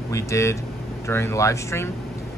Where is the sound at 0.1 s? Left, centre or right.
Centre.